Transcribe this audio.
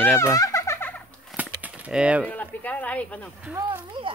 Mira pues. La picada la avispa, no. No, hormiga.